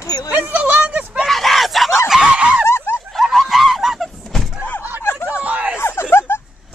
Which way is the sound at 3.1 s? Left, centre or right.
Centre.